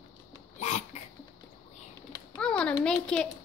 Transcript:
Like the wind. I want to make it.